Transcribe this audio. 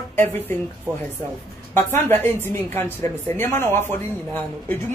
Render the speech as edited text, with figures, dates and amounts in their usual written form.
Everything for herself, but Sandra ntumi nka nkyerɛ me sɛ nneɛma na wafɔde nyinaa no edwuma.